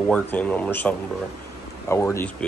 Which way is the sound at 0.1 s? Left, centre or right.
Centre.